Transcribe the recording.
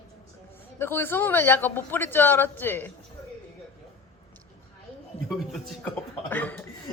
근데 거기 숨으면 약간 못 부릴 줄 알았지? 여기도 찍어봐.